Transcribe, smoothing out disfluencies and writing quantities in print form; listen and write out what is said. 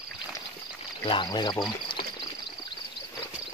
ล้างเลยครับผม